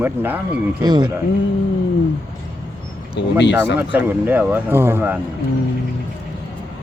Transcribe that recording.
หมดนะในกรุงเทพก็ได้ ตัวนี้ มันดังมาตะลุนแล้วว่าซั่นเพิ่นว่านี่ อืม